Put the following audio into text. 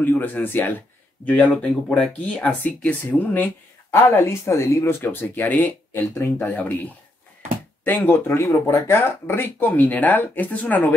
Libro esencial. Yo ya lo tengo por aquí, así que se une a la lista de libros que obsequiaré el 30 de abril. Tengo otro libro por acá, Rico Mineral. Esta es una novela.